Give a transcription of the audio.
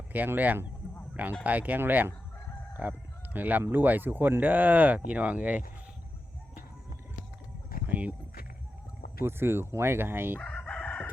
แข็งแรง ร่างกายแข็งแรงครับ ให้ร่ำรวยสุคนเด้อพี่น้องเอ้ย ให้ผู้ซื้อหวยก็ให้